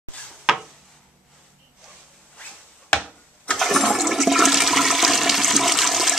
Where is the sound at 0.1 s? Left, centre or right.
Left.